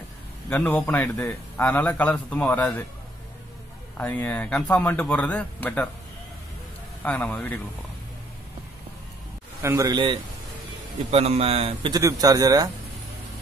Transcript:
கன்று ஓப்பன் ஆகிடுது. அதனால் கலர் சுத்தமாக வராது. அது நீங்கள் கன்ஃபார்ம் பண்ணிட்டு போடுறது பெட்டர். வாங்க நம்ம வீடியோக்குள்ள போகலாம். நண்பர்களே, இப்போ நம்ம பிக்சர் டியூப் சார்ஜரை